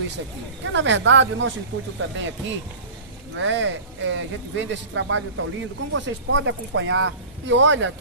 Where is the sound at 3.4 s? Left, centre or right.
Right.